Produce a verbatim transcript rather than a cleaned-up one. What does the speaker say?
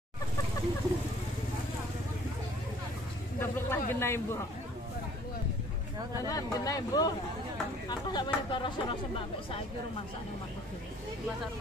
Ndablek lah genai mbok. Tenan genai mbok. Aku sak meneh rasa-rasa mbak mek saiki urung masak ning omahku dhewe. Masak.